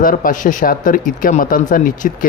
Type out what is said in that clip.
576 इतक्या मतांचा निश्चित.